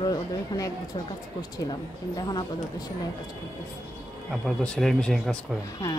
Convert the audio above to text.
ওদের ওখানে 1 বছর কাজ করছিলাম, কিন্তু এখন আপাতত সেলাই কাজ করতেছি। আপাতত সেলাই মেশিন কাজ করেন? হ্যাঁ।